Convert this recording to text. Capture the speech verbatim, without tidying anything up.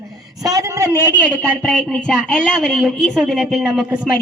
സ്വാതന്ത്ര്യം നേടിയെടുക്കാൻ പ്രയത്നിച്ച എല്ലാവരെയും ഈ സുദിനത്തിൽ നമുക്ക് സ്മരിക്കാം.